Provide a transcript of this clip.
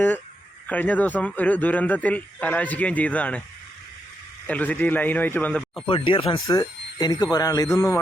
കഴിഞ്ഞ ദിവസം ഒരു ദുരന്തത്തിൽ കലാശിക്കുകയും ചെയ്തതാണ്, ഇലക്ട്രിസിറ്റി ലൈനുമായിട്ട് ബന്ധപ്പെട്ട്. അപ്പോൾ ഡിയർ ഫ്രണ്ട്സ്, എനിക്ക് പറയാനുള്ളത് ഇതൊന്നും.